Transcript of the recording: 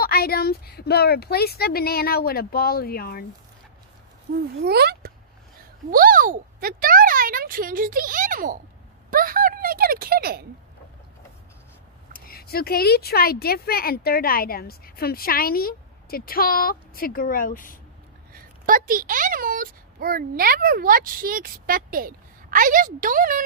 Items, but replaced the banana with a ball of yarn. Whoop! Whoa! The third item changes the animal. But how did I get a kitten? So Katie tried different and third items, from shiny to tall to gross. But the animals were never what she expected. I just don't